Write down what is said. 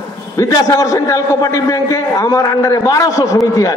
Vidyasagar central cooperative ব্যাংকে আমার আন্ডারে 1200 সমিতি আছে।